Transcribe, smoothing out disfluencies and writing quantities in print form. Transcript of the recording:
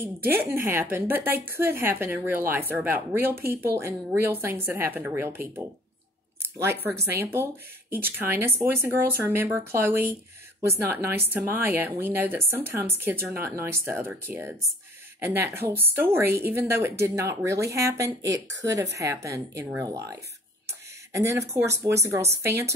Didn't happen, but they could happen in real life. They're about real people and real things that happen to real people. Like, for example, Each Kindness, boys and girls, remember Chloe was not nice to Maya, and we know that sometimes kids are not nice to other kids. And that whole story, even though it did not really happen, it could have happened in real life. And then, of course, boys and girls,